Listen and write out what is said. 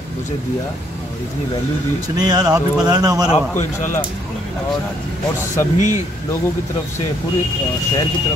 मुझे दिया और इतनी वैल्यू दी। कुछ नहीं यार, आप भी पधारना हमारे आपको इंशाल्लाह और सभी लोगों की तरफ से, पूरे शहर की तरफ।